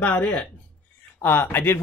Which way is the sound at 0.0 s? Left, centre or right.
Left.